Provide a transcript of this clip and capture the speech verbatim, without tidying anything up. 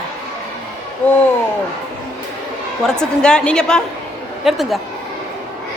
ஓ, குறைச்சிக்குங்க. நீங்கப்பா எடுத்துங்க.